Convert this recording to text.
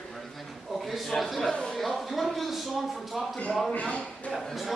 Or anything? Okay, so I think that will be helpful. You want to do the song from top to bottom now? Yeah.